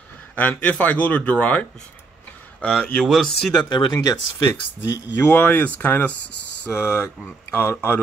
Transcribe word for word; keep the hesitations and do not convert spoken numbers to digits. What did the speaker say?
And if I go to drive, uh, you will see that everything gets fixed. The U I is kind of uh, out, out.